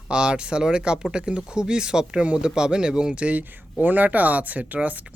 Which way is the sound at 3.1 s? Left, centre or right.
Right.